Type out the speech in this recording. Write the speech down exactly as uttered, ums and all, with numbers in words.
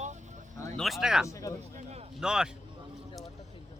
দশ টাকা, দশ।